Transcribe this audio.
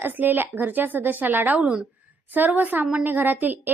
असलेल्या घरच्या सदस्याला डावलून सर्वसामान्य घरातील.